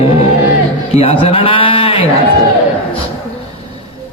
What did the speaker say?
কি আছে না নাই? আছে।